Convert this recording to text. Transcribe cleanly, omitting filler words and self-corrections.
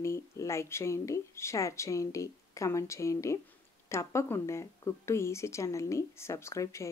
Like చేయండి, share చేయండి, comment చేయండి. తప్పకుండా cook to easy ఛానల్ని సబ్స్క్రైబ్ చేయండి.